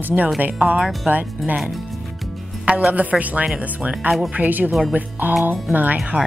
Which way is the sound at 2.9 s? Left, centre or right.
Right.